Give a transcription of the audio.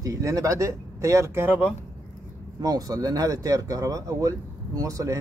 لأن بعد تيار الكهرباء ما وصل، لأن هذا التيار الكهرباء أول موصل.